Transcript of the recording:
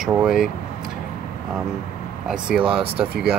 Troy. I see a lot of stuff you guys.